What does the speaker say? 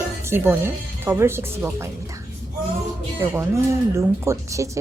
기본인 더블 식스버거입니다. 요거는 눈꽃 치즈.